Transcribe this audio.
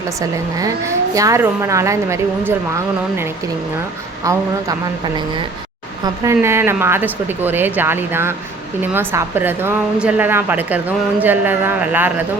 சொல்லுங்கள். யார் ரொம்ப நாளாக இந்த மாதிரி ஊஞ்சல் வாங்கணும்னு நினைக்கிறீங்க அவங்களும் கமெண்ட் பண்ணுங்கள். அப்புறம் என்ன, நம்ம ஆதர்ஷ் குட்டிக்கு ஒரே ஜாலி தான். இனிமேல் சாப்பிட்றதும் ஊஞ்சலில் தான், படுக்கிறதும் ஊஞ்சலில் தான், விளாட்றதும்.